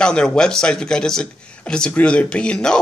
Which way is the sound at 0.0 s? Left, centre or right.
Centre.